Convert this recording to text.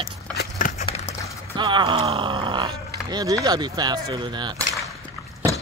Ah, Andrew, you gotta be faster than that.